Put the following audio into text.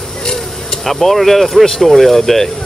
I bought it at a thrift store the other day.